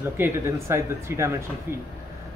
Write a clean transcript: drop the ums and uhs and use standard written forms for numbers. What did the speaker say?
Located inside the three-dimensional field.